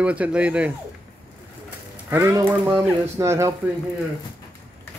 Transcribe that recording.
With it later. I don't know where Mommy is, not helping here.